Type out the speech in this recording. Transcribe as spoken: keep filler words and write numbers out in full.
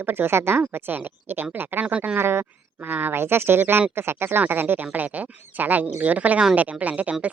ఇప్పుడు చూసేద్దాం, వచ్చేయండి. ఈ టెంపుల్ ఎక్కడ అనుకుంటున్నారు? మా వైజాగ్ స్టీల్ ప్లాంట్ సెక్టర్స్లో ఉంటుందండి ఈ టెంపుల్ అయితే. చాలా బ్యూటిఫుల్గా ఉండే టెంపుల్ అండి. టెంపుల్.